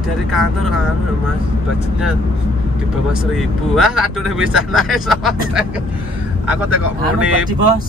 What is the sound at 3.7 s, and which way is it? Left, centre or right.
Speech, centre.